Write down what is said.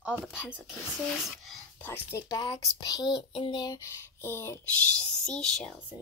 All the pencil cases, plastic bags, paint in there, and seashells.